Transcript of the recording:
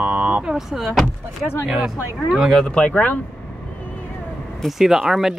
Go to the, you guys want to go to the playground? You want to go to the playground? You see the armadillo?